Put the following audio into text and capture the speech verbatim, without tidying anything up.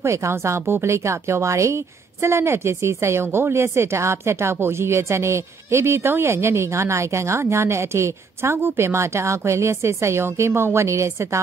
ဖွဲ့ခေါင်းဆောင်ဘိုးဘလိတ်ကပြောပါတယ်။ စစ်လက်နက်ပစ္စည်းစက်ရုံကိုလျှက်စစ်တအားဖြတ်တောက်ဖို့ရည်ရွယ်ချက်နဲ့ အေဘီသုံးရက်ညနေငါးနာရီခန့်ကညနေအထိချောင်းကူပင်မတအားခွဲလျှက်စစ်စက်ရုံကင်းပုန်းဝက်နေတဲ့စစ်သား